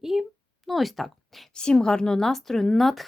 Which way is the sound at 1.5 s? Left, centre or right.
Centre.